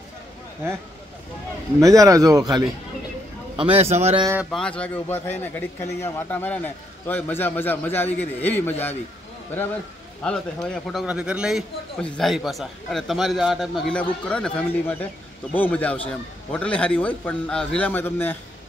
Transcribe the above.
હે નજારા જોવો ખાલી. અમે સવારે 5 વાગે ઊભા થઈને ઘડીક ખાલી અહીંયા વાટા માર્યા ને તોય મજા મજા મજા આવી ગઈ, એવી મજા આવી. બરાબર. હાલો તો હવે અહીંયા ફોટોગ્રાફી કરી લઈ, પછી જાય પાછા. અને તમારે જો આ ટાઈપના વિલા બુક કરો ને ફેમિલી માટે તો બહુ મજા આવશે એમ. હોટલે સારી હોય પણ આ વિલામાં તમને.